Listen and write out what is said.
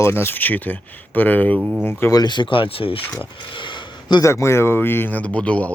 Нас вчити. Перекваліфікація йшла. Ну так, ми її не добудували.